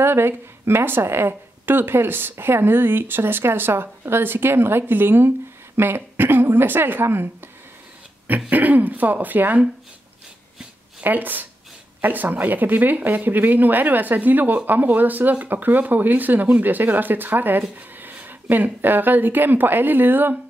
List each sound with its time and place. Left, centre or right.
0.0 s a woman's voice: right
8.5 s speech: right
11.0 s speech: right